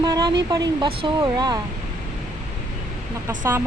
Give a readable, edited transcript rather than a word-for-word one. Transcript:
Marami pa ring basura. Nakasama.